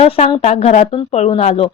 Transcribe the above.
सांगता घरातून पळून आलो.